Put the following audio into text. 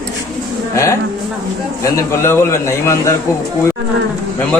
হ্যাঁ, লেনদেন করলেও বলবেন না, ইমানদার খুব খুবই মেম্বার।